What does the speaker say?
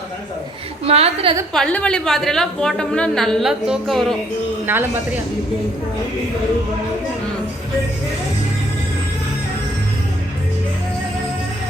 மாத்திரை அது பல்லு வலி மாத்திரையெல்லாம் போட்டோம்னா நல்லா தூக்கம் வரும். நாலு மாத்திரையா? ம்.